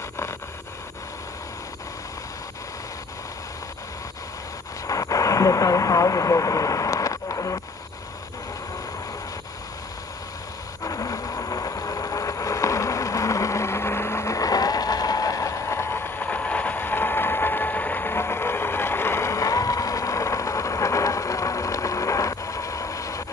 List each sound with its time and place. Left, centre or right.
4.8 s vehicle: left
10.8 s vehicle: left
16.3 s vehicle: centre; by 23.2 s left